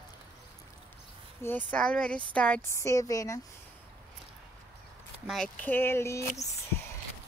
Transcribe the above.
Yes, I already start saving my kale leaves.